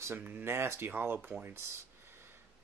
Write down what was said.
Some nasty hollow points.